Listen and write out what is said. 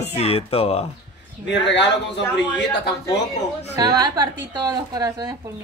Sí, esto va. Ni regalo con sombrillita tampoco. Cabal, partí todos los corazones por mi.